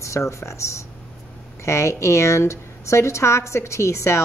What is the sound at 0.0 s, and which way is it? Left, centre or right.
Speech, left.